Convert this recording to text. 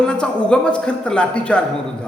आंदोलनाचा उगमच खरं तर लाठीचार्जमधून झाला.